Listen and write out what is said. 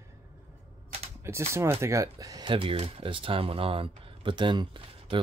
It just seemed like they got heavier as time went on, but then their